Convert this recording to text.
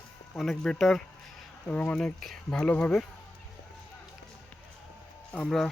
অনেক বেটার এবং অনেক ভালোভাবে আমরা।